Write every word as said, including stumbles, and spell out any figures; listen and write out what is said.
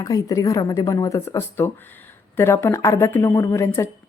काहीतरी घरामध्ये बनवतच असतो. तर आपण अर्धा किलो मुरमुऱ्यांचा.